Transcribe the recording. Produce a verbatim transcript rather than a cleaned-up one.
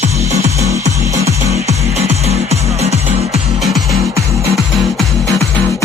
(no speech)